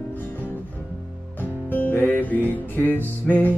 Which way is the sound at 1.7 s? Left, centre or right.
Left.